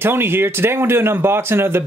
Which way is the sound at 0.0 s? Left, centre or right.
Right.